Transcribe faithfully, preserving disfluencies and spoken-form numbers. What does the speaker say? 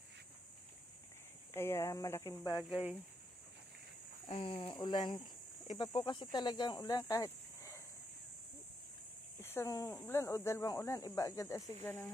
Kaya malaking bagay ang ulan. Iba po kasi talaga ang ulan, kahit isang ulan o dalawang ulan, iba agad ang sigla ng